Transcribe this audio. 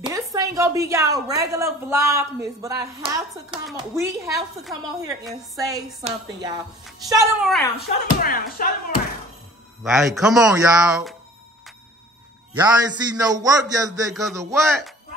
This ain't gonna be y'all regular Vlogmas, but I have to come on. We have to come on here and say something, y'all. Show them around. Show them around. Show them around. Like, come on, y'all. Y'all ain't see no work yesterday because of what?